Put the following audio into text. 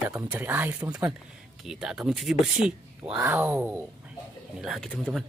Kita akan mencari air teman-teman. Kita akan mencuci bersih. Wow, ini lagi teman-teman.